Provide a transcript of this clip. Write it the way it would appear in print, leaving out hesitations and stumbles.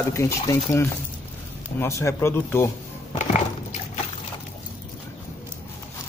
Que a gente tem com o nosso reprodutor.